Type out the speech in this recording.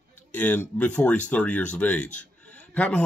before he's 30 years of age. Pat Mahomes.